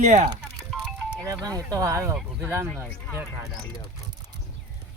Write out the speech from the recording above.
લ્યા. એટલે પણ એ તો હાલ ભૂપીલાલ છે ખાડા.